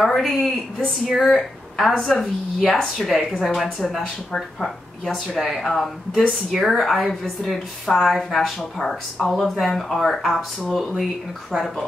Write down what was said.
Already this year, as of yesterday, because I went to the national park yesterday, this year I visited 5 national parks. All of them are absolutely incredible.